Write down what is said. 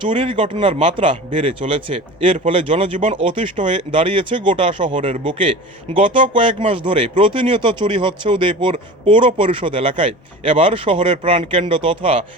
চুরির ঘটনার মাত্রা বেড়ে চলেছে। এর ফলে জনজীবন অতিষ্ঠ হয়ে দাঁড়িয়েছে গোটা শহরের বুকে। গত কয়েক মাস ধরে প্রতিনিয়ত চুরি হচ্ছে উদয়পুর পৌর পরিষদ এলাকায়। এবার শহরের প্রাণকেন্দ্র তথা